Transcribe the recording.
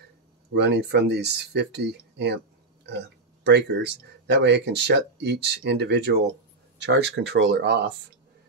running from these 50 amp breakers. That way I can shut each individual charge controller off.